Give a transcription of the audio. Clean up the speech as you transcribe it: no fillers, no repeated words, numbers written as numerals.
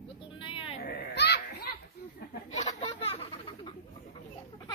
Gutom na yan.